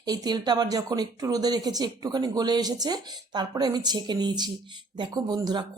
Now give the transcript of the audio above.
এই তেলটা আবার যখন একটু রোদে রেখেছি, একটুখানি গলে এসেছে, তারপরে আমি ছেঁকে নিয়েছি। দেখো বন্ধুরা,